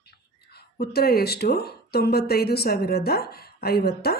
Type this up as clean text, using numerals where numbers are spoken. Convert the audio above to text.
ಉತ್ತರ ಎಷ್ಟು? 95,050.